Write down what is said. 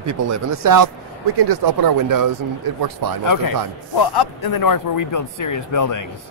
People live. In the South, we can just open our windows and it works fine most of the time. Well, up in the north where we build serious buildings,